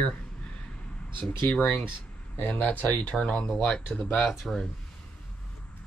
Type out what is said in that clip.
Some key rings, and that's how you turn on the light to the bathroom.